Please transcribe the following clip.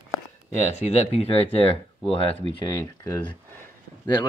Yeah, see that piece right there will have to be changed because that